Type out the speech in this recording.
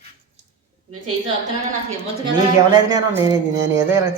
నువ్వు చేయి చూస్తున్నాను, నాకు ఇవ్వచ్చు కదా. నీకు ఇవ్వలేదు నేను. నేను ఏదో ఇలా.